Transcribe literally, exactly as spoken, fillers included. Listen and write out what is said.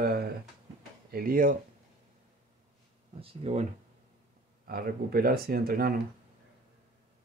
El hígado. Así que bueno, a recuperarse y a entrenar, ¿no?